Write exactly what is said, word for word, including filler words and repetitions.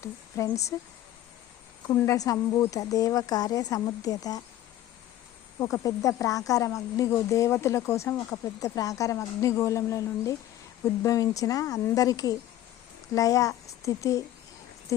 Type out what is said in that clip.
Friends. కుండ సంభూత దేవకార్య సముద్యత. ఒక పెద్ద ప్రాకారం అగ్నిగో దేవతల కోసం ఒక పెద్ద ప్రాకారం అగ్నిగోళంలో నుండి ఉద్భవించిన అందరికీ లయ స్థితి.